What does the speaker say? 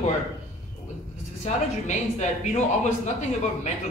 The challenge remains that we know almost nothing about mental